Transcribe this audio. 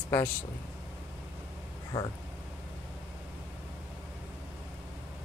Especially her.